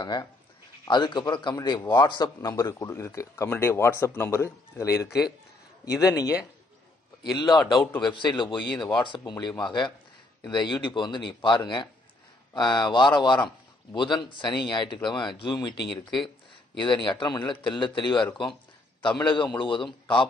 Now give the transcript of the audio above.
அதுக்கப்புறம் கம்பெனியுடைய WhatsApp number இருக்குது. கம்பெனியுடைய வாட்ஸ்அப் நம்பரு இதில் இருக்குது. இதை நீங்கள் எல்லா டவுட்டும் வெப்சைட்டில் போய் இந்த வாட்ஸ்அப் மூலியமாக இந்த யூடியூப்பை வந்து நீங்கள் பாருங்கள். வார வாரம் புதன், சனி, ஞாயிற்றுக்கிழமை ஜூம் மீட்டிங் இருக்குது. இதை நீங்கள் அட்டன் பண்ணல தெள்ள தெளிவாக இருக்கும். தமிழகம் முழுவதும் டாப்.